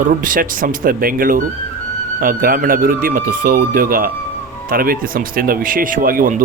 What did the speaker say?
RUDSET ಸಂಸ್ಥೆ ಬೆಂಗಳೂರು, ಗ್ರಾಮೀಣಾಭಿವೃದ್ಧಿ ಮತ್ತು ಸ್ವ ಉದ್ಯೋಗ ತರಬೇತಿ ಸಂಸ್ಥೆಯಿಂದ ವಿಶೇಷವಾಗಿ ಒಂದು.